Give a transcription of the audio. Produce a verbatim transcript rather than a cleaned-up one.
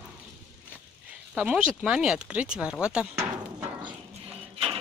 Поможет маме открыть ворота.